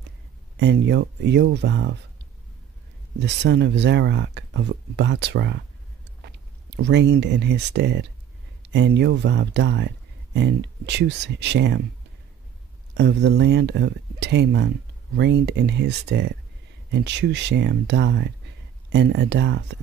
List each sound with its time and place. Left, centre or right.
0.6 s speech: right
3.2 s speech: right
6.8 s speech: right
12.9 s speech: right